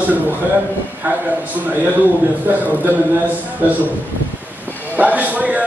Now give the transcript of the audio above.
الرخام حاجة من صنع يده وبيفتخر قدام الناس ده شغل. بعد شوية.